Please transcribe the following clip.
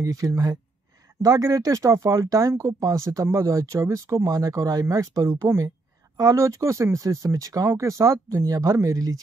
Film है। The greatest of all time को 5 सितंबर 2024 को मानक और आईमैक्स प्रारूपों में आलोचकों से मिश्रित समीक्षाओं के साथ दुनिया भर में रिलीज।